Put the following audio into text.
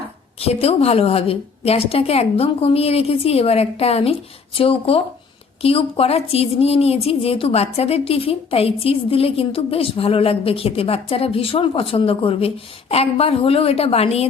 খেতেও ভালো হবে। গ্যাসটাকে একদম কমিয়ে রেখেছি। এবার একটা আমি চৌকো কিউব করা চিজ নিয়ে নিয়েছি। যেহেতু বাচ্চাদের টিফিন, তাই চিজ দিলে কিন্তু বেশ ভালো লাগবে খেতে, বাচ্চারা ভীষণ পছন্দ করবে। একবার হলেও এটা বানিয়ে।